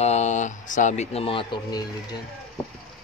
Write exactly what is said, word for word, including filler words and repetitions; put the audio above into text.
Sabit na mga tornilyo dyan.